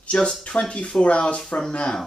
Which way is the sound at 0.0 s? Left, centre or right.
Left.